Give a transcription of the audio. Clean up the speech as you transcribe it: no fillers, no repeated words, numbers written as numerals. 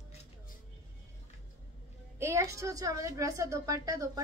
এই আসছে হচ্ছে আমাদের ড্রেসের দোপাট্টা।